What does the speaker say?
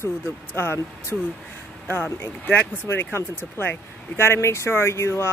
That's when it comes into play. You got to make sure you.